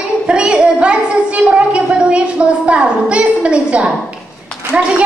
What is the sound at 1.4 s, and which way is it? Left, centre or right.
A woman's voice, centre.